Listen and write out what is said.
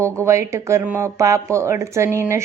वाईट कर्म, पाप, अडचणी.